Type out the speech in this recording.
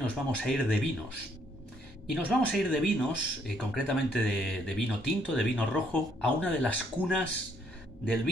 Nos vamos a ir de vinos. Y nos vamos a ir de vinos, concretamente de vino tinto, de vino rojo, a una de las cunas del